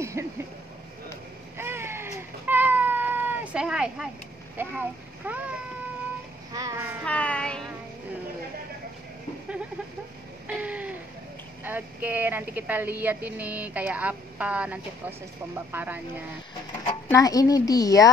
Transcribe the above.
Say hi, hi. Say hi. Hi. Hai. Oke, nanti kita lihat ini kayak apa nanti proses pembakarannya. Nah, ini dia.